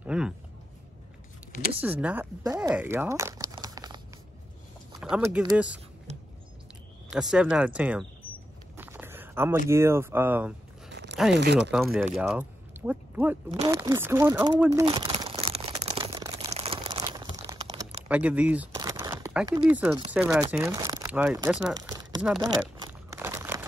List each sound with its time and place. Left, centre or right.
0.0 s a sound: centre
1.8 s speech: centre
5.0 s speech: centre
7.1 s speech: centre
8.7 s a sound: centre
9.7 s speech: centre
11.3 s speech: right
11.7 s speech: centre; by 15.7 s right
15.8 s crumpling: right
18.0 s speech: centre
18.8 s crumpling: centre
20.1 s speech: centre
21.7 s a sound: centre
23.1 s crumpling: centre